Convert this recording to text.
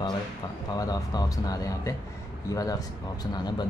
Power of का option आ रहा है, यहाँ पे ये वाला ऑप्शन आ रहा है बंद।